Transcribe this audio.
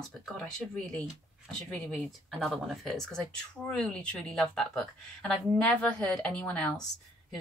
But God, I should really read another one of hers, because I truly, truly love that book. And I've never heard anyone else who's